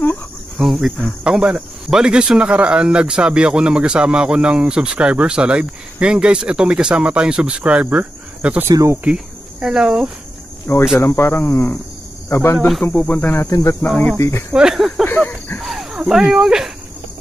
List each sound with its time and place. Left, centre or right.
0.6 s speech: centre; by 8.6 s right
8.7 s speech: right
9.1 s cricket: centre
11.0 s speech: left
13.0 s speech: left
13.5 s speech: left
14.1 s speech: left
14.5 s speech: centre
15.2 s a sound: left
15.6 s cricket: centre
16.1 s speech: centre